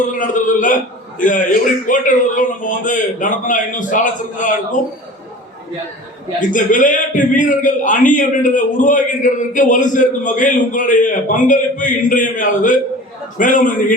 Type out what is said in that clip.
நடத்துறது இல்லை, இதை எவ்ரி குவார்டர் ஒரு நம்ம வந்து நடத்தினா இன்னும் சால சிறந்ததா இருக்கும். இந்த விளையாட்டு வீரர்கள் அணி அப்படின்றத உருவாக்கி இருக்கிறதுக்கு வலு சேர்க்கும் வகையில் உங்களுடைய பங்களிப்பு இன்றியமையாதது. மேலும்.